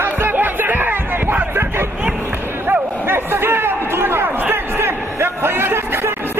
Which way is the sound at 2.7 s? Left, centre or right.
Right.